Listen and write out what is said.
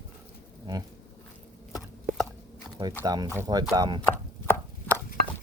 ค่อยๆ ตำ ค่อยๆ ตำ